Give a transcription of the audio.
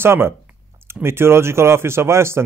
Summer. Meteorological Office of Iceland.